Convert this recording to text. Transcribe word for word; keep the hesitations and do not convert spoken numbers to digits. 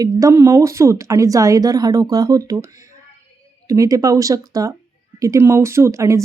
एकदम मऊसूत आणि जाळीदार हा ढोकळा होतो. तुम्ही ते पाहू शकता किती मऊसूत आणि.